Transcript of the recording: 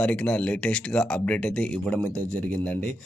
తారీఖున లేటెస్ట్గా అప్డేట్ అయితే ఇవ్వడం అయితే జరిగిందండి.